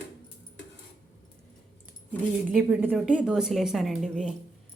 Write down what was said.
ఇది ఇడ్లీ పిండితోటి దోశలు వేసానండి ఇవి.